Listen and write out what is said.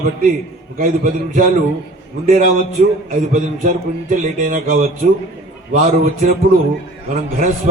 కాబట్టి ఒక 5-10 నిమిషాలు ముందే రావచ్చు, 5-10 నిమిషాలు కొంచెం లేట్ అయినా కావచ్చు. వారు వచ్చినప్పుడు మనం ఘన.